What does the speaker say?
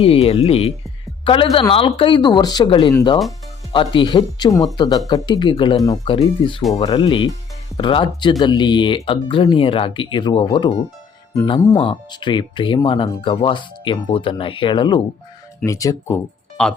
ಯಲ್ಲಿ ಕಳೆದ 4-5 ವರ್ಷಗಳಿಂದ ಅತಿ ಹೆಚ್ಚು ಮೊತ್ತದ ಕಟ್ಟಿಗೆಗಳನ್ನು ಖರೀದಿಸುವವರಲ್ಲಿ ರಾಜ್ಯದಲ್ಲಿಯೇ ಅಗ್ರಣೀಯರಾಗಿ ಇರುವವರು ನಮ್ಮ ಶ್ರೀ ಪ್ರೇಮಾನಂದ್ ಗವಾಸ್ ಎಂಬುದನ್ನು ಹೇಳಲು ನಿಜಕ್ಕೂ.